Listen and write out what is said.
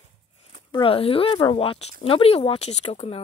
Bruh, whoever watched, nobody watches Cocomelon.